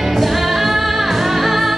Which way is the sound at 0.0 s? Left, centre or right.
Centre.